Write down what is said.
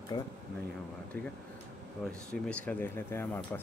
नहीं होगा, ठीक है। तो हिस्ट्री में इसका देख लेते हैं हमारे पास।